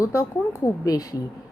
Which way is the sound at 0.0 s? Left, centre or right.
Left.